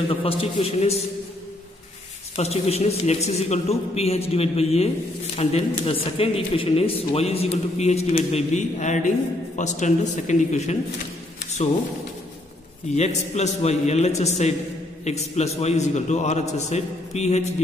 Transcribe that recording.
The first equation is x is equal to pH divided by A, and then the second equation is y is equal to pH divided by B, adding first and second equation. So x plus y, LHS side x plus y is equal to RHS side pH.